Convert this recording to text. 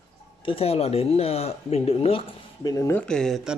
Tiếp theo là đến bình đựng nước. Bình đựng nước thì ta.